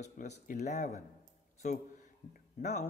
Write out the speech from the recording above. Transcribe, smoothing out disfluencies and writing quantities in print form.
11. So now